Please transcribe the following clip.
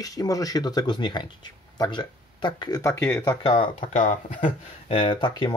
I może się do tego zniechęcić. Także takie